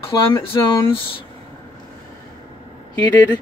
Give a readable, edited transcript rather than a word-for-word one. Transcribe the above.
Climate zones, heated.